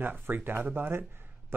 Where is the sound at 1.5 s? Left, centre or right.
Right.